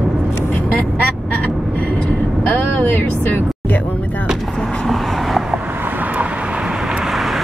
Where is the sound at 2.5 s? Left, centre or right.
Left.